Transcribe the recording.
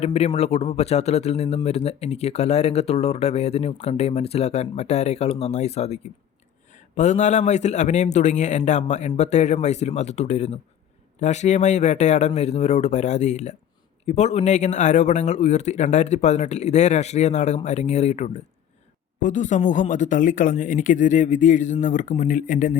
പാരമ്പര്യമുള്ള കുടുംബ പശ്ചാത്തലത്തിൽ നിന്നും വരുന്ന എനിക്ക് കലാരംഗത്തുള്ളവരുടെ വേദനയും ഉത്കണ്ഠയും മനസ്സിലാക്കാൻ മറ്റാരേക്കാളും നന്നായി സാധിക്കും. 14-ാം വയസ്സിൽ അഭിനയം തുടങ്ങിയ എന്റെ അമ്മ 87-ാം വയസ്സിലും അത് തുടരുന്നു. രാഷ്ട്രീയമായി വേട്ടയാടാൻ വരുന്നവരോട് പരാതിയില്ല. ഇപ്പോൾ ഉന്നയിക്കുന്ന ആരോപണങ്ങൾ ഉയർത്തി 2018-ൽ ഇതേ രാഷ്ട്രീയ നാടകം അരങ്ങേറിയിട്ടുണ്ട്. പൊതുസമൂഹം അത് തള്ളിക്കളഞ്ഞു. എനിക്കെതിരെ വിധിയെഴുതുന്നവർക്ക് മുന്നിൽ എന്റെ.